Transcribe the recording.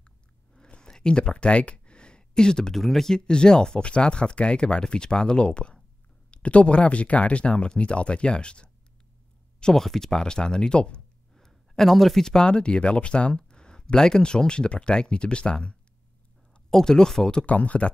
In de praktijk is het de bedoeling dat je zelf op straat gaat kijken waar de fietspaden lopen. De topografische kaart is namelijk niet altijd juist. Sommige fietspaden staan er niet op. En andere fietspaden, die er wel op staan, blijken soms in de praktijk niet te bestaan. Ook de luchtfoto kan gedateerd.